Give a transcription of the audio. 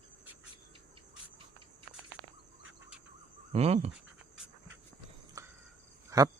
ครับ